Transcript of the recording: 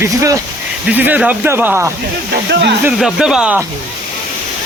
This is a धबधबा. This is धबधबा.